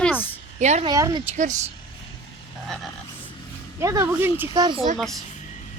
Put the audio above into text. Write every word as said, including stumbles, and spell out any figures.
Yarın yarın çıkarız. Ya da bugün çıkarsak. Olmaz.